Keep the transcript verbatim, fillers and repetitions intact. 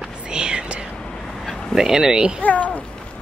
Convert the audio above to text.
Sand. The enemy.